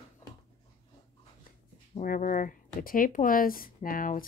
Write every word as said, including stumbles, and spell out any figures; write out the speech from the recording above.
Wherever the tape was, now it's